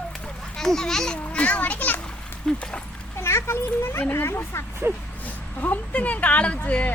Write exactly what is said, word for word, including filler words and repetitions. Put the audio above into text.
நல்ல வேலை நான் உடைக்கல. இப்ப நான் கழுவி இருந்தேன்னா நானும் சாப்பிட்டேன். அமுத்துங்க காலை வச்சு.